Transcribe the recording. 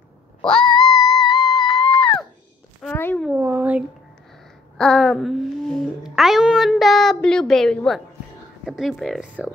I want the blueberry one. The blueberry, so.